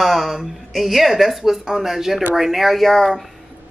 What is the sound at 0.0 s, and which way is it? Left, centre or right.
Speech, centre.